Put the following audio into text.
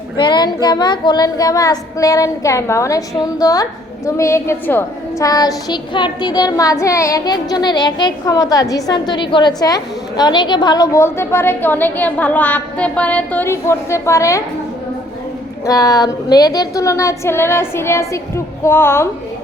Parenchyma, collenchyma, sclerenchyma. অনেক সুন্দর তুমি এঁকেছো। শিক্ষার্থীদের মাঝে এক একজনের এক এক ক্ষমতা। জিসান তৈরি করেছে, অনেকে ভালো বলতে পারে, অনেকে ভালো আঁকতে পারে, তৈরি করতে পারে। মেয়েদের তুলনায় ছেলেরা সিরিয়াস একটু কম।